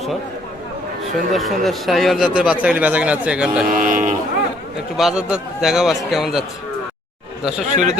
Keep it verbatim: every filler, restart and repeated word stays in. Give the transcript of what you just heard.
সুন্দর সুন্দর শাহিওয়াল জাতের বাচ্চাগুলি বেচা কেনা হচ্ছে এখানটায়। একটু বাজার দর দেখাবো আজকে কেমন যাচ্ছে। দর্শক, শুরুতে।